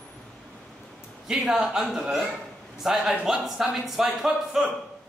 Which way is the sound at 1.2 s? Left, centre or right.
Centre.